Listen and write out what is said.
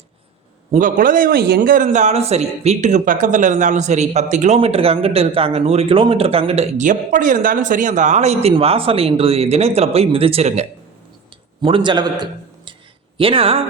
உங்கள் குலதெய்வம் எங்கே இருந்தாலும் சரி, வீட்டுக்கு பக்கத்தில் இருந்தாலும் சரி, 10 கிலோமீட்டருக்கு அங்கிட்டு இருக்காங்க, 100 கிலோமீட்டருக்கு அங்கிட்டு, எப்படி இருந்தாலும் சரி, அந்த ஆலயத்தின் வாசலை இன்று தினத்தில் போய் மிதிச்சிருங்க முடிஞ்ச அளவுக்கு. ஏன்னா